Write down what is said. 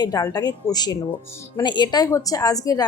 ডালটাকে কষিয়ে নেবো। মানে এটাই হচ্ছে আজকের।